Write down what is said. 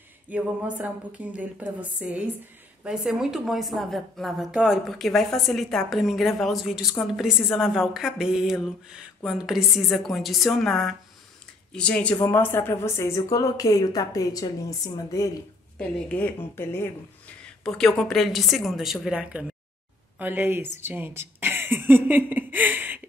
E eu vou mostrar um pouquinho dele pra vocês. Vai ser muito bom esse lavatório, porque vai facilitar pra mim gravar os vídeos quando precisa lavar o cabelo, quando precisa condicionar. E, gente, eu vou mostrar pra vocês. Eu coloquei o tapete ali em cima dele, um pelego, porque eu comprei ele de segunda. Deixa eu virar a câmera. Olha isso, gente.